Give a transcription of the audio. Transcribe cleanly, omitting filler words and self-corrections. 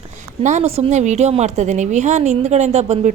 ನಾನು ಸುಮ್ಮನೆ ವೀಡಿಯೋ ಮಾಡ್ತಾಯಿದ್ದೀನಿ. ವಿಹಾನ್ ಹಿಂದ್ಗಡೆಯಿಂದ ಬಂದುಬಿಟ್ಟು.